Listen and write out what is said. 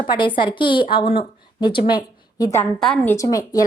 పడేసరికి అవును నిజమే, ఇదంతా నిజమే.